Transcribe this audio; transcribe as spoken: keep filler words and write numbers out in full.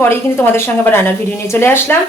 পরেই কিন্তু তোমাদের সঙ্গে আবার রান্নার ভিডিও নিয়ে চলে আসলাম।